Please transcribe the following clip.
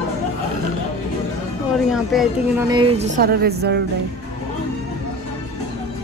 और यहाँ पे I think इन्होंने ये सारा रिजर्व्ड है।